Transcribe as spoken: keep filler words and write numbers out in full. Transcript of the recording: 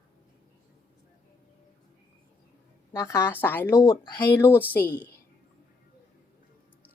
นะคะ สายรูดให้รูดสี่